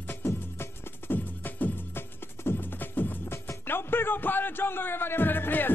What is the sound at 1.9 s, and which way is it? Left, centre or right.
Music, left.